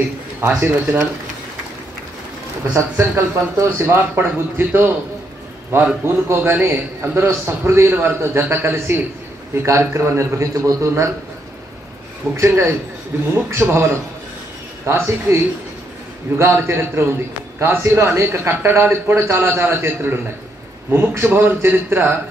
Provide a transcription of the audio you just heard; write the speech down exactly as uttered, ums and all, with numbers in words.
ఆశీర్వచనాలు. ఒక సత్సంకల్పంతో శివార్పణ బుద్ధితో వారు పూనుకోగానే అందరూ సహృదయులు వారితో జత కలిసి ఈ కార్యక్రమం నిర్వహించబోతున్నారు. ముఖ్యంగా ఇది ముముక్షు భవనం. కాశీకి యుగాల చరిత్ర ఉంది. కాశీలో అనేక కట్టడాలకు కూడా చాలా చాలా చరిత్రలు ఉన్నాయి. ముముక్షు భవన్ చరిత్ర.